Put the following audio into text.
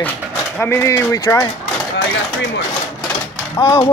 How many we try? You got three more. Oh.